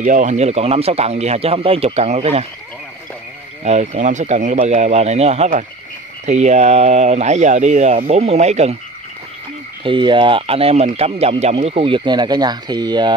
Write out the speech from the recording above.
Vô hình như là còn 5-6 cần gì hả, chứ không tới chục cần đâu cả nhà. Còn 5-6 cần cái bờ này nữa hết rồi. Thì nãy giờ đi là 40 mấy cần. Thì anh em mình cắm vòng vòng cái khu vực này nè cả nhà. Thì.